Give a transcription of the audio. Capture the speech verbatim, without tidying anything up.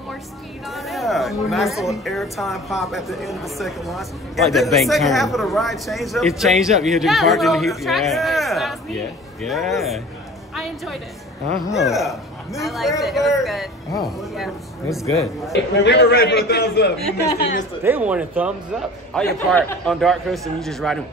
More speed on it. Yeah, nice little airtime pop at the end of the second launch. And then Like that bank the second turn. half of the ride changed up. It changed up. You had your part in Yeah, little the yeah. track switch, that was neat. Yeah. Yeah. I enjoyed it. Uh-huh. Yeah. New I liked it. It was good. Oh, Yeah. it was good. And we were ready for a thumbs up. You missed it. You missed it. They wanted thumbs up. All your part on Dark Coaster, when you just riding.